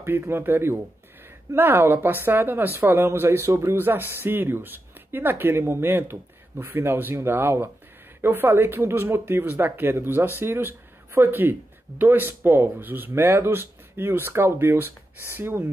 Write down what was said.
Capítulo anterior. Na aula passada nós falamos aí sobre os assírios e naquele momento, no finalzinho da aula, eu falei que um dos motivos da queda dos assírios foi que dois povos, os medos e os caldeus, se